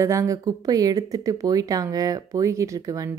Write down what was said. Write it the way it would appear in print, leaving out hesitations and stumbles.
தாங்க குப்பை எடுத்துட்டு போயிட்டாங்க, போய்கிட்டு இருக்கு வண்டி.